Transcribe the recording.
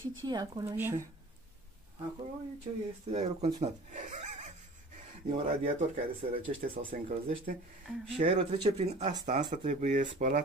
Și ce e acolo? Și acolo e ce este aerul condiționat. E un radiator care se răcește sau se încălzește și aerul trece prin asta. Asta trebuie spălat.